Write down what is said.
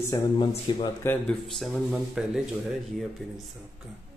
7 months के बाद का, 7 मंथ पहले जो है ये अपीयरेंस था आपका।